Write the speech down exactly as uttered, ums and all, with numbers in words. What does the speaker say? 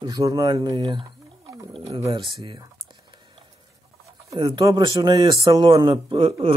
Журнальної версії. Добре, що в неї салон.